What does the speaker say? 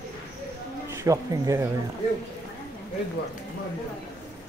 Shopping area.